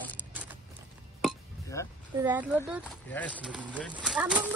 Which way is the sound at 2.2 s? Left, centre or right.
Centre.